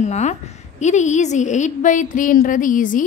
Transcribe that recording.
இது easy, 8/3ன்றது easy.